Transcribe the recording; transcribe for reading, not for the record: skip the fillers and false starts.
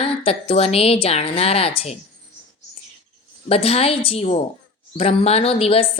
તત્વને જાણનારા છે. બધાય જીવો બ્રહ્માનો દિવસ.